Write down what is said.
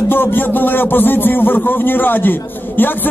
До об'єднаної опозиції у Верховній Раді. Як це